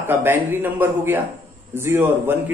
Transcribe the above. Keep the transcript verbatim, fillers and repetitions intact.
आपका binary number हो गया, जीरो और वन की।